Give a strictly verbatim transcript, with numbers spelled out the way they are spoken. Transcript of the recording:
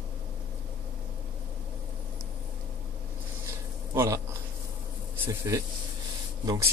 Voilà, c'est fait. Donc si